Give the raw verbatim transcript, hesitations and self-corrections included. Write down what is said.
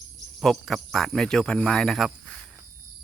พบกับปาดแม่โจ้พันไม้นะครับ